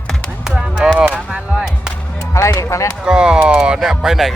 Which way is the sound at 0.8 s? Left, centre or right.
Centre.